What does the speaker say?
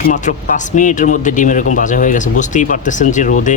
মাত্র 5 মিনিটের মধ্যে ডিম এরকম ভাজা হয়ে গেছে। বুঝতেই পারতেছেন যে রোদে।